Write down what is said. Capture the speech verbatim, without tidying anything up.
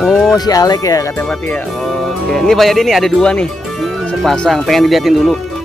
Oh, si Alek ya kata Pati ya. Oke, ini Pak Yadi ini ada dua nih, sepasang. Pengen dilihatin dulu.